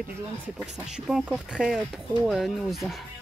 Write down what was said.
Jaune, c'est pour ça. Je suis pas encore très pro nose.